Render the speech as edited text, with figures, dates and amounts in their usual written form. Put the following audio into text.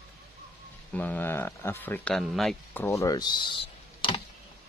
Mga African night crawlers.